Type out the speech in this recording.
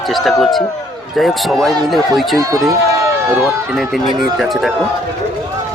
চেষ্টা করছি। যাই হোক, সবাই মিলে হইচই করে রথ টেনে টেনে নিয়ে যাচ্ছে দেখো।